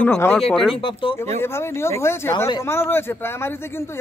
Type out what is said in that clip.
হওয়ার পরে ট্রেনিং প্রাপ্ত। এবং এভাবে নিয়োগ হয়েছে, তার প্রমাণও রয়েছে। প্রাইমারিতে কিন্তু।